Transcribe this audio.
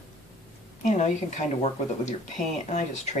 You know, you can kind of work with it with your paint, and I just trace.